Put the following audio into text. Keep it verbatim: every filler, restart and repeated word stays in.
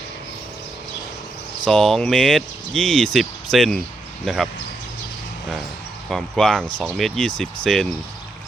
สองเมตรยี่สิบเซนนะครับ อ่าความกว้าง สองเมตรยี่สิบเซน